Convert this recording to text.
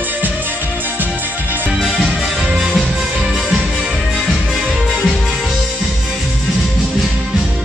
(no speech)